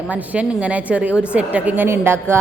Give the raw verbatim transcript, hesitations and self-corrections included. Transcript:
മനുഷ്യൻ ഇങ്ങനെ ചെറിയ ഒരു സെറ്റൊക്കെ ഇങ്ങനെ ഉണ്ടാക്കുക.